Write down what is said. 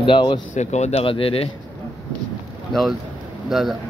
دا اوس کوه دغه ځای دی، دا.